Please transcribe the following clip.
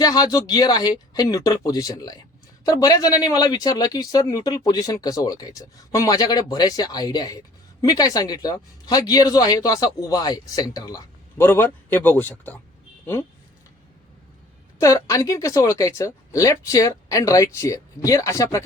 हा जो गिअर आहे हे न्यूट्रल पोझिशनला आहे. तर बऱ्याच जणांनी मला विचारलं की sir, neutral position कसं ओळखायचं? मग माझ्याकडे बऱ्याचशा आयडिया आहेत. मी काय सांगितलं, हा गिअर जो आहे तो असा उभा आहे सेंटरला, बरोबर? हे बघू शकता. तर आणखीन कसं ओळखायचं? Left chair and right chair gear अशा प्रकारे.